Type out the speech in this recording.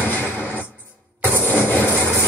(no speech)